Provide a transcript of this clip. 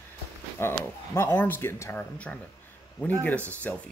Uh-oh. My arm's getting tired. I'm trying to... We need to get us a selfie.